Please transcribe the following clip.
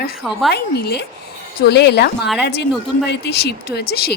সবাই মিলে চলে এলাম মারা যে নতুন বাড়িতে শিফট হয়েছে।